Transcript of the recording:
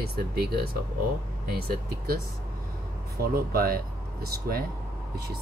Is the biggest of all and it's the thickest, followed by the square, which is